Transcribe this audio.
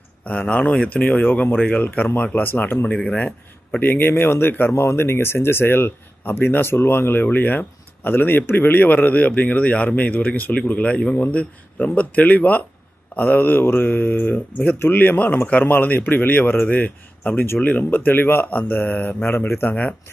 நானும் எத்தனையோ யோகா முறைகள், கர்மா கிளாஸ்லாம் அட்டன் பண்ணியிருக்கிறேன். பட் எங்கேயுமே வந்து கர்மா வந்து நீங்கள் செஞ்ச செயல் அப்படின்னு தான் சொல்லுவாங்களே ஒழிய, அதுலேருந்து எப்படி வெளியே வர்றது அப்படிங்கிறது யாருமே இது வரைக்கும் சொல்லிக் கொடுக்கல. இவங்க வந்து ரொம்ப தெளிவாக, அதாவது ஒரு மிக துல்லியமாக நம்ம கர்மாலேருந்து எப்படி வெளியே வர்றது அப்படின்னு சொல்லி ரொம்ப தெளிவாக அந்த மேடம் எடுத்தாங்க.